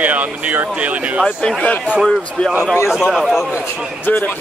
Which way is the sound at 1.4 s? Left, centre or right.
Left.